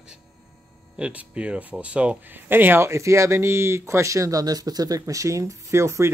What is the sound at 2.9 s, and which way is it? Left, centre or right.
Speech, right.